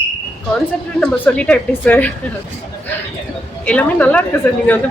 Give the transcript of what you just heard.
Concept நம்ம சொல்லிட்டா எப்படி சார்? எல்லாமே நல்லா இருக்கு சார். நீங்கள் வந்து.